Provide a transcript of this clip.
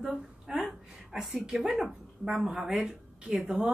¿Ah? Así que bueno, vamos a ver quedó.